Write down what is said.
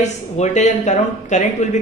Voltage and current will be